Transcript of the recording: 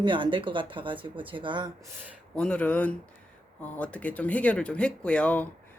안 될 것 같아 가지고 제가 오늘은 어떻게 좀 해결을 좀 했고요.